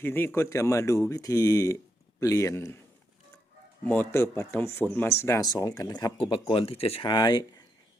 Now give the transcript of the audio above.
ทีนี้ก็จะมาดูวิธีเปลี่ยน มอเตอร์ปัดน้ำฝน Mazda 2 กันนะครับ อุปกรณ์ที่จะใช้